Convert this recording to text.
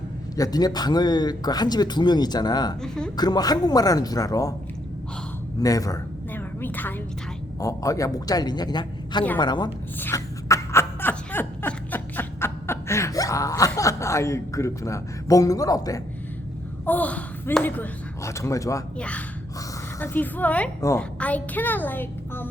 야, 니네 방을 그 한 집에 두 명이 있잖아. 그러면 한국말 하는 줄 알아? Never. Never. We tie, we tie. 어, 야, 목 잘리냐 그냥 한국말 하면? 아, 아이 그렇구나. 먹는 건 어때? Oh, really good. 아, 정말 좋아. Yeah. Before, 어. I cannot like.